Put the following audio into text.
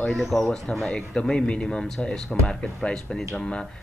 अहिलेको अवस्थामा एकदमै मिनिमम छ। यसको मार्केट प्राइस पनि जम्मा।